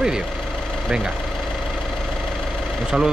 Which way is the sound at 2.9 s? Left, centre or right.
Centre.